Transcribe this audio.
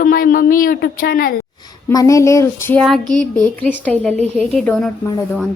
My mummy YouTube channel. ಮನೇಲೇ ರುಚಿಯಾಗಿ ಬೇಕ್ರಿ ಸ್ಟೈಲಲ್ಲಿ ಹೇಗೆ ಡೋನಟ್ ಮಾಡೋದು ಅಂತ.